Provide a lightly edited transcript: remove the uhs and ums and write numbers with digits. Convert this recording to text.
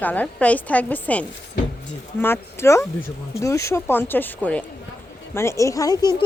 Colour, price থাকবে same, মাত্র 250 করে। মানে এখানে কিন্তু।